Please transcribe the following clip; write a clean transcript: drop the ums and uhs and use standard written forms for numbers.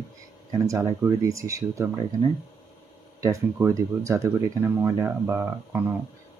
এখানে জ্বালাই করে দিয়েছি, সেহেতু আমরা এখানে ট্যাপিং করে দিব, যাতে করে এখানে ময়লা বা কোনো।